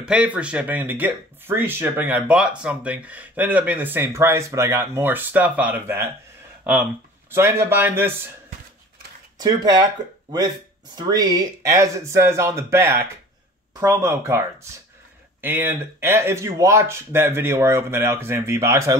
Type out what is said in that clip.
Pay for shipping, and to get free shipping, I bought something that ended up being the same price, but I got more stuff out of that. So I ended up buying this 2-pack with 3, as it says on the back, promo cards. And if you watch that video where I opened that Alakazam V-Box, I